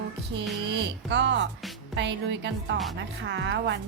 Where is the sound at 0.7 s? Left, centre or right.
Right.